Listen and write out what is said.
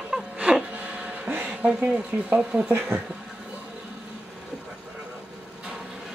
I can't keep up with her.